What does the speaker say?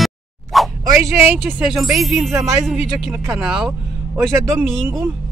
Oi, gente, sejam bem-vindos a mais um vídeo aqui no canal. Hoje é domingo.